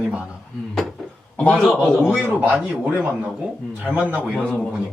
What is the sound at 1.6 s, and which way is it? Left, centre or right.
Speech, centre.